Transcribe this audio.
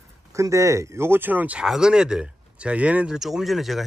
근데 요거처럼 작은 애들, 제가 얘네들 조금 전에 제가